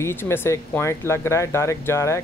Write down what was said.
बीच में से एक पॉइंट लग रहा है, डायरेक्ट जा रहा है।